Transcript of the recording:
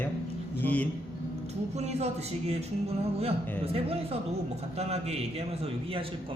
2인? 두 분이서 드시기에 충분하고요. 예. 세 분이서도 뭐 간단하게 얘기하면서 요기하실.